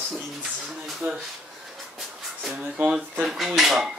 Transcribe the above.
Inzina koa. Zay me koma tari kuiva.